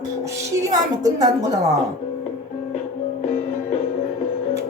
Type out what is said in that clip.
푹 쉬기만 하면 끝나는 거잖아.